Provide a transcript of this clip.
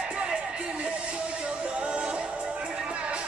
Give me your love.